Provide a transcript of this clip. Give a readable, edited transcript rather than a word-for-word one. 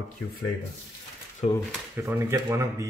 Barbecue flavor. So you're going to get one of these.